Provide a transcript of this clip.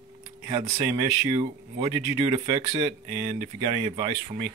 Had the same issue. What did you do to fix it? And if you got any advice for me?